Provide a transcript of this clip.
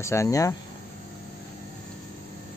Biasanya.